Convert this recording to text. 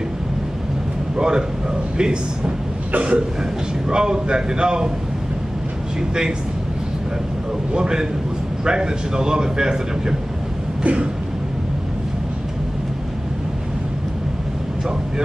Wrote a piece, and she wrote that, you know, she thinks that a woman who's pregnant should no longer fast on Yom Kippur. So, you